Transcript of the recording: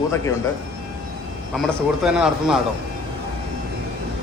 ബൂത്തൊക്കെയുണ്ട്. നമ്മുടെ സുഹൃത്ത് തന്നെ നടത്തുന്ന കേട്ടോ.